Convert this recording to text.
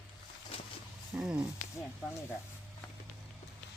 เนี่ย ฝั่งนี้ก็